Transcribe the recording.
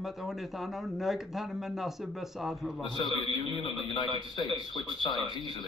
ሁኔታ ነው። ነቅተን የምናስብበት ሰዓት ነው። The Soviet Union and the United States switched sides easily.